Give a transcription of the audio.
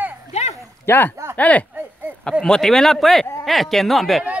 Ya, dale. Motívenla pues. Es que no, hombre.